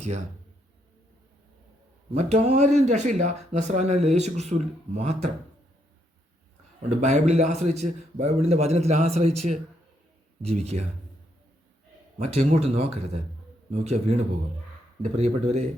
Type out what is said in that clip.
മറ്റാരും രക്ഷയില്ല, നസ്രായനായ യേശു ക്രിസ്തുവിൽ മാത്രം. അതുകൊണ്ട് ബൈബിളിൽ ആശ്രയിച്ച്, ബൈബിളിന്റെ വചനത്തിൽ ആശ്രയിച്ച് ജീവിക്കുക. മറ്റെങ്ങോട്ടും നോക്കരുത്, നോക്കിയാൽ വീണു പോകും. എന്റെ പ്രിയപ്പെട്ടവരെ.